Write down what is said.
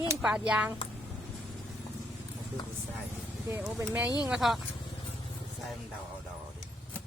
ยิ่งปาดยาง คือผู้ชาย โอเคโอเป็นแม่ยิ่งแล้วเถอะ ผู้ชายมันเดาเอาเดาเอาดิ